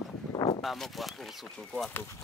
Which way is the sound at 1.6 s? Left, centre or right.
Centre.